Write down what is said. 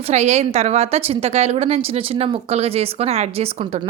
Fry అయిన తర్వాత చింతకాయలు కూడా నేను చిన్న చిన్న ముక్కలుగా చేసుకొని యాడ్ చేసుకుంటున్నా.